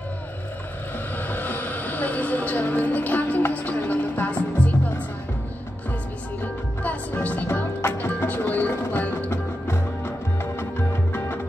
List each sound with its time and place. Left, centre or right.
1.1 s a sound: left
6.8 s music: left
9.3 s music: left